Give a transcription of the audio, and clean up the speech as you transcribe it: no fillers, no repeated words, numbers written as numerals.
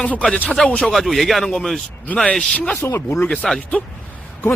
방송까지 찾아오셔가지고 얘기하는 거면 누나의 심각성을 모르겠어 아직도? 그러면.